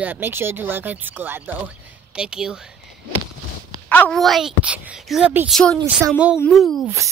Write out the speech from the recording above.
Make sure to like and subscribe though. Thank you. Alright, you gonna be showing you some old moves.